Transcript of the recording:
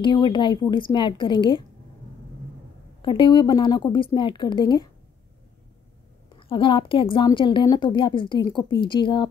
भीगे हुए dry fruit इसमें ऐड करेंगे। कटे हुए बनाना को भी इसमें ऐड कर देंगे। अगर आपके एग्ज़ाम चल रहे हैं ना तो भी आप इस ड्रिंक को पीजिएगा।